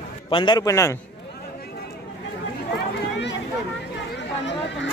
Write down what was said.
15 रुपये नंग।